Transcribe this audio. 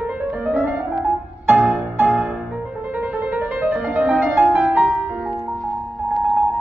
(no speech)